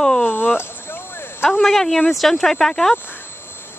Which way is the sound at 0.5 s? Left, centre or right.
Left.